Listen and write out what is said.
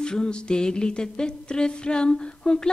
Frun steg lite bättre fram. Hon.